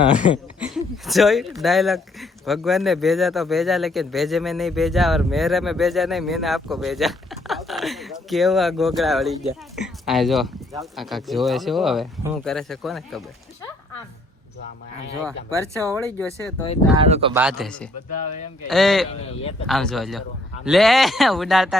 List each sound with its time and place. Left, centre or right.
0.6 s speech: centre
15.4 s speech: centre
16.1 s speech: centre
17.0 s speech: centre
17.3 s speech: centre
19.2 s speech: centre
19.6 s speech: centre